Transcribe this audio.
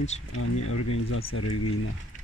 A nie organizacja religijna.